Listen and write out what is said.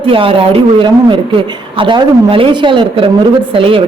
6 அடி உயரமும் இருக்கு. அதாவது மலேசியாவில் இருக்கிற முருகர் சிலையை.